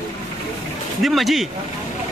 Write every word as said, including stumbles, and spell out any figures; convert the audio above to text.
Di maji.